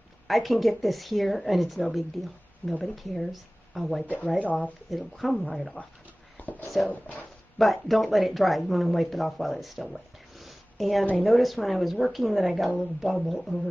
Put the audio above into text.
I can get this here and it's no big deal. Nobody cares. I'll wipe it right off. It'll come right off. So, but don't let it dry. You want to wipe it off while it's still wet. And I noticed when I was working that I got a little bubble over.